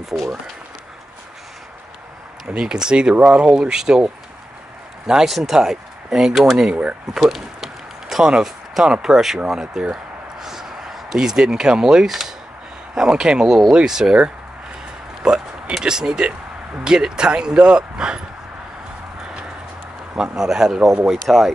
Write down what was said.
For. And you can see the rod holder's still nice and tight. It ain't going anywhere. I put a ton of pressure on it there. These didn't come loose. That one came a little loose there, but you just need to get it tightened up. Might not have had it all the way tight.